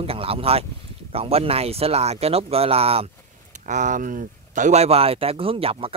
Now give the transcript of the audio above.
Cần lộn thôi. Còn bên này sẽ là cái nút gọi là tự bay về theo cái hướng dọc mà.